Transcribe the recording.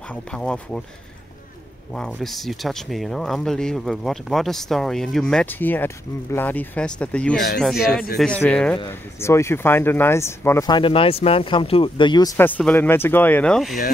How powerful. Wow, this, you touched me, you know, unbelievable. What a story. And you met here at Mladifest, at the Youth Festival this year. So if you want to find a nice man, come to the Youth Festival in Medjugorje, you know? Yeah.